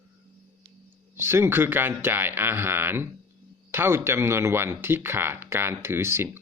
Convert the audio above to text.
ซึ่งคือการจ่ายอาหารเท่าจำนวนวันที่ขาดการถือศีล